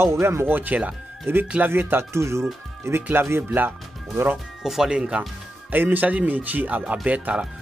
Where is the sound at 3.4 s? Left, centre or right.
Right.